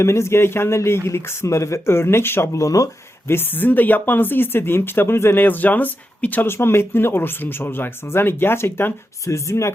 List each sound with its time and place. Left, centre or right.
0.0 s speech: left
3.2 s speech: left